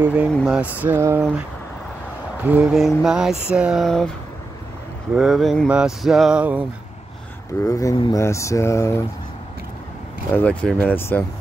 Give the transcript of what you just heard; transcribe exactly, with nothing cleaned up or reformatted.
Proving myself, proving myself, proving myself, proving myself. That was like three minutes, so.